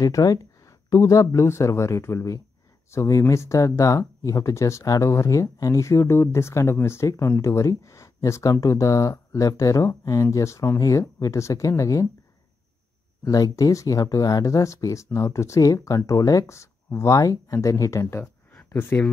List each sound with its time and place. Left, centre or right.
0.0 s speech: left
10.3 s speech: left
10.8 s speech: left
13.2 s speech: left
15.6 s speech: left
16.1 s speech: left
18.2 s a sound: left
18.7 s speech: left